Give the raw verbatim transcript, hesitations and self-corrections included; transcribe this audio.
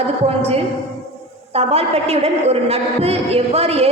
அதுபோன்று தபால் பெட்டியுடன் ஒரு நட்பு எவ்வாறு.